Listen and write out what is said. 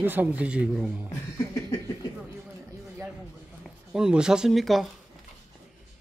이거 사면 되지, 그러면. 이건 얇은 거 이거 하나 사. 오늘 뭐 샀습니까?